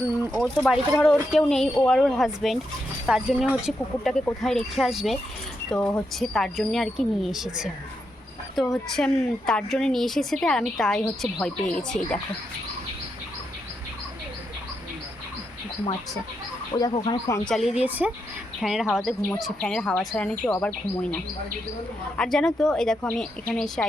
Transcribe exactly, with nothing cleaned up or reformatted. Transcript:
ও তো বাড়িতে ধরো ওর কেউ নেই, ও আর ওর হাজব্যান্ড, তার জন্য হচ্ছে কুকুরটাকে কোথায় রেখে আসবে, তো হচ্ছে তার জন্যে আর কি নিয়ে এসেছে। তো হচ্ছে তার জন্য নিয়ে এসেছে, আর আমি তাই হচ্ছে ভয় পেয়ে গেছি। এই দেখো ঘুমাচ্ছে, ও দেখো ওখানে ফ্যান চালিয়ে দিয়েছে, ফ্যানের হাওয়াতে ঘুমোচ্ছে। ফ্যানের হাওয়া ছাড়া নাকি ও আবার ঘুমোয় না। আর জানো তো, এই দেখো আমি এখানে এসে।